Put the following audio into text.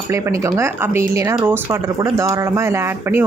Apply பண்ணிக்கோங்க. அப்படி இல்லைன்னா ரோஸ் வாட்டர் கூட தாராளமாக இதில் ஆட் பண்ணி.